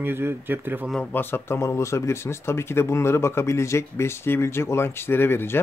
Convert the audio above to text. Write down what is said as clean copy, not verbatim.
Yazıyor. Cep telefonundan, WhatsApp'tan bana ulaşabilirsiniz. Tabii ki de bunları bakabilecek, besleyebilecek olan kişilere vereceğim.